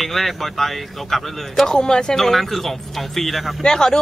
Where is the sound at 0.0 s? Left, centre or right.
Centre.